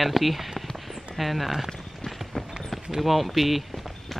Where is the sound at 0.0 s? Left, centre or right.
Centre.